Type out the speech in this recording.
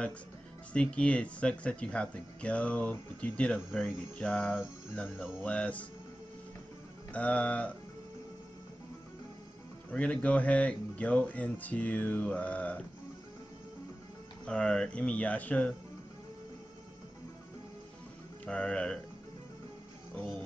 Sucks. Sticky, it sucks that you have to go, but you did a very good job nonetheless. We're gonna go ahead and go into our Inuyasha, our